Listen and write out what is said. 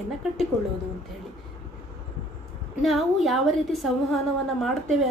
ಕಟ್ಟಿಕೊಳ್ಳುವುದು ಅಂತ ಹೇಳಿ. ನಾವು ಯಾವ ರೀತಿ ಸಂವಹನವನ್ನು ಮಾಡ್ತೇವೆ.